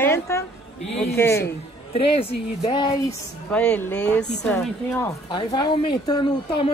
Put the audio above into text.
Isso. Ok. 13 e 10. Beleza. Aqui também tem, ó. Aí vai aumentando o tamanho.